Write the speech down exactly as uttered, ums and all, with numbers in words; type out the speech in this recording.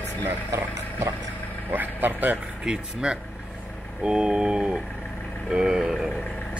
تسمع طرق طرق، واحد الطرطيق كيتسمع و آه.